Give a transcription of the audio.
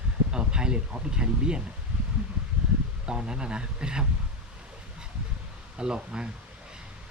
Pirate of the Caribbean อะ ตอนนั้นอะนะเป็นแบบ ตลกมาก